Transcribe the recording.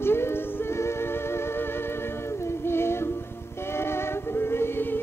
To serve Him every.